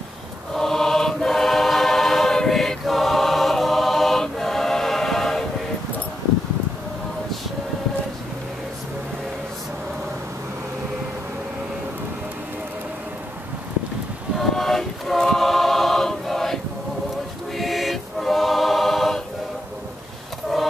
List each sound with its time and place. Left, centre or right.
0.6 s music: centre
14.5 s choir: centre
17.6 s choir: centre
20.5 s a sound: centre